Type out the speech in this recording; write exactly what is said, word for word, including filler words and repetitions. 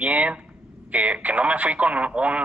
Bien, que, que no me fui con un